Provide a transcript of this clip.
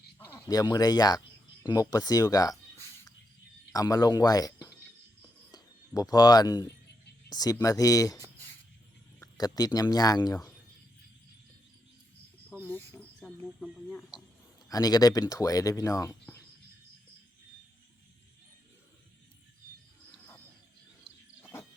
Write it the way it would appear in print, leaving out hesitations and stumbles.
เดี๋ยวมื้อใดอยากหมกปลาซิวก็เอามาลงไว้ บ่พออัน 10 นาทีก็ติดยำย่างอยู่ พอหมกเนาะ ซ้ำหมกนำบ่ยาก อันนี้ก็ได้เป็นถ้วยเด้อพี่น้อง